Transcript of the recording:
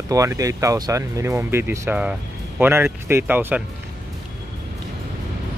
208,000. Minimum bid is 158,000.